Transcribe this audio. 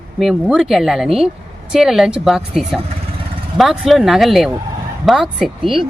మేము ఊరికి వెళ్ళాలని చీరలోంచి బాక్స్ తీసాం. బాక్స్లో నగలు లేవు. బాక్స్ ఎత్తి.